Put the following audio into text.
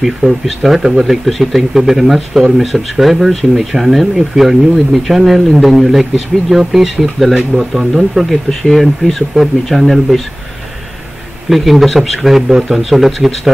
Before we start, I would like to say thank you very much to all my subscribers in my channel. If you are new with my channel and then you like this video, please hit the like button. Don't forget to share and please support my channel by clicking the subscribe button. So let's get started.